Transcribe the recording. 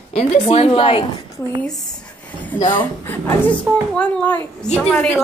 And this one like, please. No. I just want one like. Somebody.